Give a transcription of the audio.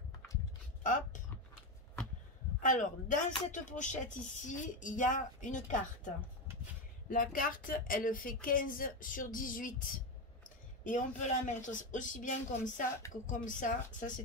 Hop. Alors, dans cette pochette ici, il y a une carte. La carte, elle fait 15 sur 18. Et on peut la mettre aussi bien comme ça que comme ça. Ça, c'est